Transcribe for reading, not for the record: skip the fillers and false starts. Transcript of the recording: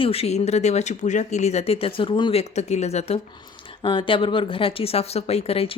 दिवशी इंद्रदेवाची पूजा केली जाते, त्याचं ऋण व्यक्त केलं जातं. त्याबरोबर घराची साफसफाई करायची.